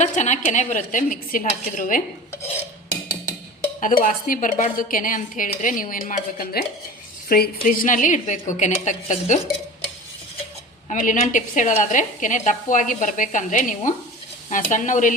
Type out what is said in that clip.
ಚೆನ್ನಾಗಿ ಕೆನೆ ಬರುತ್ತೆ ಮಿಕ್ಸಿಲಿ ಹಾಕಿದ್ರೂ. ಅದು ವಾಸನೆ ಬರಬಾರ್ದು ಕೆನೆ ಅಂತ ಹೇಳಿದರೆ ನೀವು ಏನು ಮಾಡಬೇಕಂದ್ರೆ ಫ್ರಿಜ್ನಲ್ಲಿ ಇಡಬೇಕು ಕೆನೆ ತೆಗ್ದು ತೆಗೆದು. ಆಮೇಲೆ ಇನ್ನೊಂದು ಟಿಪ್ಸ್ ಹೇಳೋದಾದರೆ, ಕೆನೆ ದಪ್ಪವಾಗಿ ಬರಬೇಕಂದ್ರೆ ನೀವು ಸಣ್ಣ ಉರಿಲಿ.